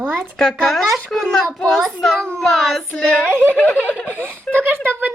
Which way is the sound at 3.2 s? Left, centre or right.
Right.